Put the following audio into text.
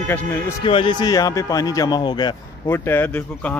कश्मीर, उसकी वजह से यहाँ पे पानी जमा हो गया। वो टायर देखो कहाँ।